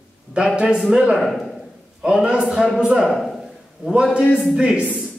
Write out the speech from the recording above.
That is melon. آن است خربوزه. What is this?